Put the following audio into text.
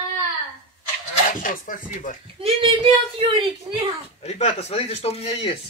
Хорошо, спасибо. Нет, Юрик, нет. Ребята, смотрите, что у меня есть.